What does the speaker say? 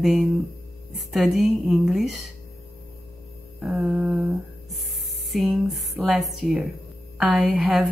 Been studying English since last year. I have